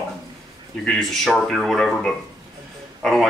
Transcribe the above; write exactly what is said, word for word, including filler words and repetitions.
You could use a Sharpie or whatever, but I don't like.